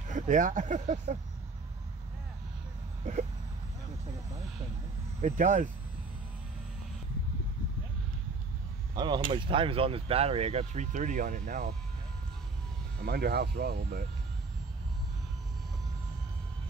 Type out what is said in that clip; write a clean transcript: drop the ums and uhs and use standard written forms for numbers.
Yeah. Looks like a biplane. It does. I don't know how much time is on this battery. I got 3:30 on it now. I'm under half throttle, but.